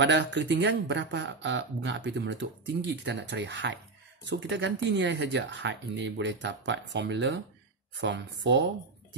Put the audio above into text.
Pada ketinggian berapa bunga api itu meletup? Tinggi, kita nak cari height. So kita ganti nilai saja. Height ini boleh dapat formula from 4.